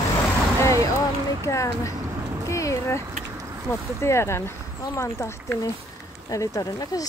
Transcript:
Ei oo mikään kiire, mutta tiedän oman tahtini. Eli todennäköisesti.